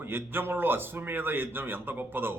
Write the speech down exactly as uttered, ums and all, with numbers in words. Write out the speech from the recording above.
యజ్ఞములలో అశ్వమేధ యజ్ఞం ఎంత గొప్పదో.